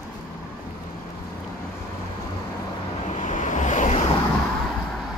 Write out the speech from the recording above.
(no speech)